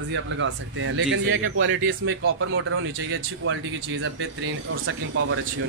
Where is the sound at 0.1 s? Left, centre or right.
Right.